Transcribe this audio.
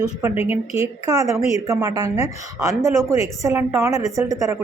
Use பண்ணுறீங்கன்னு கேட்காதவங்க இருக்க மாட்டாங்க. அந்தளவுக்கு ஒரு எக்ஸலண்ட்டான ரிசல்ட் தரக்கூடிய.